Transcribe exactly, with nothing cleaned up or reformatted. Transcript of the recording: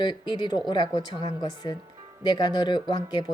이리로 오라고 정한 것은 내가 너를 왕께.